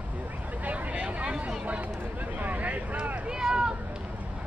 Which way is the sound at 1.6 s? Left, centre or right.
Right.